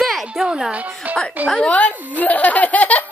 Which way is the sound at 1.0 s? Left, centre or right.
Right.